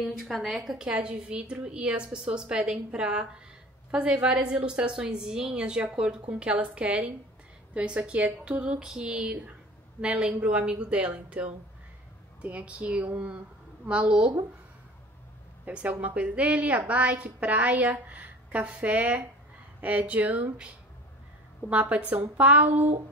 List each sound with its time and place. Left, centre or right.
0.0 s a woman's voice: centre
15.6 s a woman's voice: right